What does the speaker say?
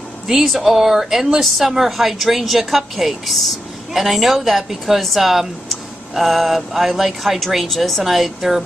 These are Endless Summer Hydrangea Cupcakes. Yes. And I know that because I like hydrangeas, and they're